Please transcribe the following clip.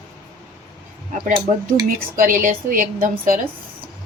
આપણે આ બધું મિક્સ કરી લેશું એકદમ સરસ.